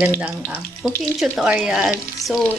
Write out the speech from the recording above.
Magandang cooking tutorial. So,